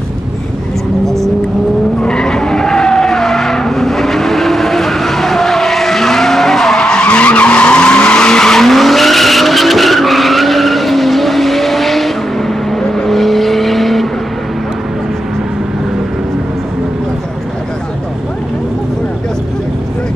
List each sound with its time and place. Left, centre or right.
2.0 s vehicle: centre